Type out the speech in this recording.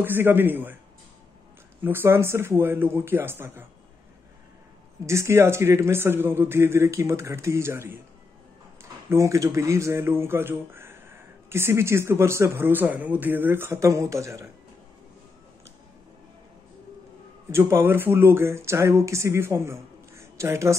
किसी का भी नहीं हुआ है, नुकसान सिर्फ हुआ है लोगों की आस्था का, जिसकी आज की डेट में सच बताऊं तो धीरे धीरे कीमत घटती ही जा रही है। लोगों के जो बिलीव्स हैं, लोगों का जो किसी भी चीज़ के ऊपर से भरोसा है ना, वो धीरे धीरे ख़त्म होता जा रहा है। जो पावरफुल लोग हैं, चाहे वो किसी भी फॉर्म में हो, चाहे ट्रस्ट।